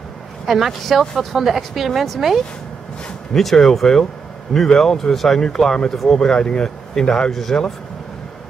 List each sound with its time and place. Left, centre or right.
0.5 s speech: centre